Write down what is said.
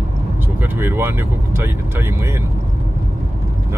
Sooka twerwaneko ku time eno.